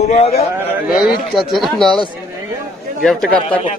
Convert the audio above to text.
لے وی چاچے نے نال گفٹ کرتا۔